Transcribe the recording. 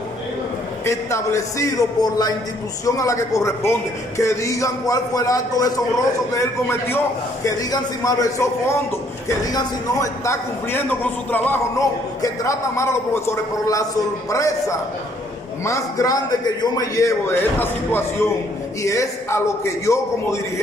Establecido por la institución a la que corresponde, que digan cuál fue el acto deshonroso que él cometió, que digan si malversó fondos, que digan si no está cumpliendo con su trabajo, no, que trata mal a los profesores. Pero la sorpresa más grande que yo me llevo de esta situación, y es a lo que yo como dirigente